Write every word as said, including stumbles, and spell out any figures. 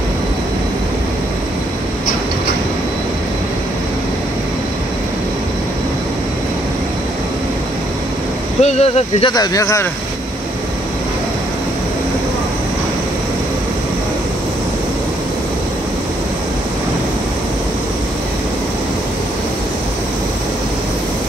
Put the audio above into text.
是是是，直接在边开的。